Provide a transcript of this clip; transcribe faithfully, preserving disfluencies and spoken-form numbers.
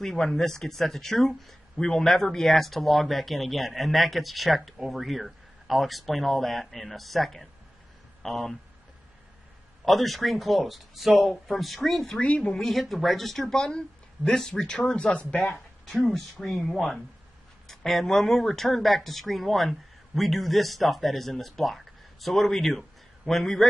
When this gets set to true, we will never be asked to log back in again, and that gets checked over here. I'll explain all that in a second. Um, other screen closed. So from screen three, when we hit the register button, this returns us back to screen one. And when we return back to screen one, we do this stuff that is in this block. So what do we do? When we